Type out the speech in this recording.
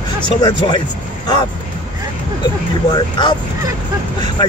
So that's why it's up. You want it up. I